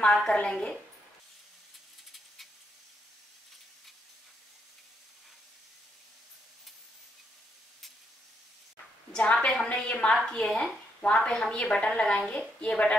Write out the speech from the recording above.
Mark कर लेंगे। जहाँ पे हमने ये मार्क किए हैं वहाँ पे हम ये बटन लगाएंगे। ये बटन।